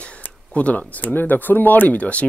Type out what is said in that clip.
ことなんですよね。だからそれもある意味では。